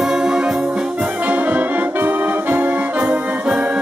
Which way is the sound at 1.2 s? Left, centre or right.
Right.